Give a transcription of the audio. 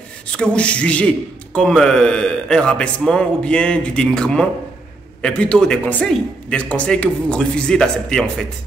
Ce que vous jugez comme un rabaissement ou bien du dénigrement est plutôt des conseils que vous refusez d'accepter en fait.